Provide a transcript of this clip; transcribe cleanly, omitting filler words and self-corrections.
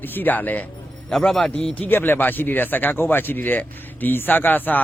ရှိတာလဲ။ နောက်ပြီးတော့ ဒီထီးကက်ပလက်မှာရှိနေတဲ့ စခန်းကုန်းမှာရှိနေတဲ့ ဒီစကစ